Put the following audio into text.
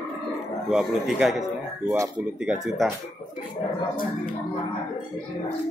23 guys ya, 23 juta.